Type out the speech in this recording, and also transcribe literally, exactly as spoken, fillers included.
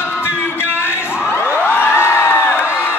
To you guys.